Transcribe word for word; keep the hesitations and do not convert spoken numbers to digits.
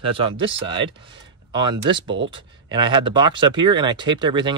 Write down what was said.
that's on this side on this bolt, and I had the box up here and I taped everything.